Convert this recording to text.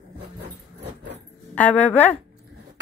A beber.